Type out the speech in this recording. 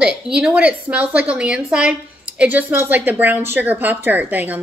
You know what it smells like on the inside? It just smells like the brown sugar Pop-Tart thing on